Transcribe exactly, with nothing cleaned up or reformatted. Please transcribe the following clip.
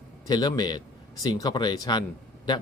เทเลเมด สิงห์คอร์ปอเรชั่น และ